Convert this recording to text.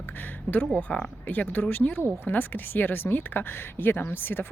Дорога, як дорожній рух. У нас скрізь є розмітка, є там світофор.